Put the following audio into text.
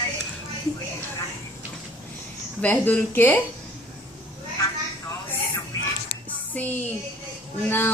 Verdura o quê? Sim. Não.